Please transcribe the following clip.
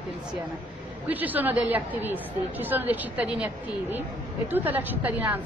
Insieme. Qui ci sono degli attivisti, ci sono dei cittadini attivi e tutta la cittadinanza.